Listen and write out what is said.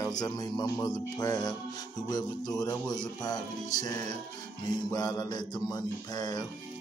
I made my mother proud. Whoever thought I was a poverty child. Meanwhile, I let the money pile.